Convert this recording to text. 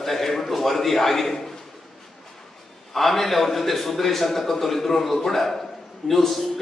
ಅಂತ ಹೇಳ್ಬಿಟ್ಟು ವರದಿ ಆಗಿದೆ. ಆಮೇಲೆ ಅವ್ರ ಜೊತೆ ಸುಂದರೇಶ್ ಅಂತಕ್ಕಂಥವ್ರು ಇದ್ರು ಅನ್ನೋದು ಕೂಡ ನ್ಯೂಸ್.